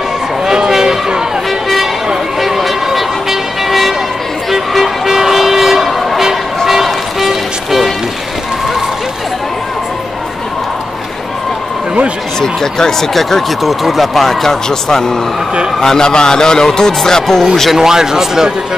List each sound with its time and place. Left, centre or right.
0.5 s a sound: centre
2.4 s vehicle: centre
5.0 s train: centre
12.4 s a man's voice: centre
13.1 s speech: centre
14.2 s a man's voice: centre
17.7 s speech: centre